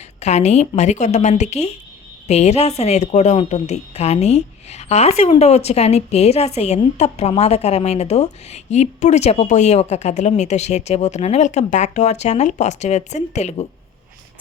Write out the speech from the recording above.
కానీ మరికొంతమందికి పేరాశ అనేది కూడా ఉంటుంది. కానీ ఆశ ఉండవచ్చు, కానీ పేరాశ ఎంత ప్రమాదకరమైనదో ఇప్పుడు చెప్పబోయే ఒక కథలో మీతో షేర్ చేయబోతున్నాను. Welcome back to our channel Positive Vibes in Telugu.